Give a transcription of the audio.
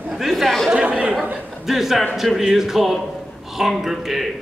This activity is called Hunger Games.